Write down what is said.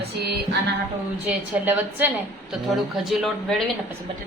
પછી આના હાટું જે છેલ્લે વધશે ને તો થોડું ખજી લોટ ભેળવીને પછી બટેટા.